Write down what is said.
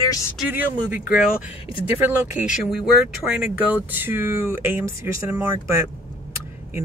There's Studio Movie Grill. It's a different location. We were trying to go to AMC or Cinemark, but you